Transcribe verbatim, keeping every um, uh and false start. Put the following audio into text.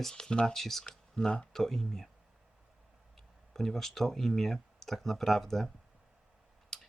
Jest nacisk na to imię, ponieważ to imię tak naprawdę.